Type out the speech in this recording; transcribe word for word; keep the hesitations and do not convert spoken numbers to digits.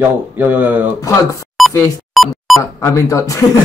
Yo, yo, yo, yo, yo. Pug face. I mean, don't.